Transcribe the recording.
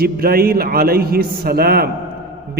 জিব্রাইল আলাইহিস সালাম।